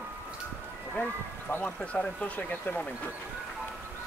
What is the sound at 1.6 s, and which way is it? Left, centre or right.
Speech, centre.